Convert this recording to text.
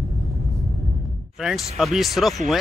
Friends अभी सिर्फ हुए।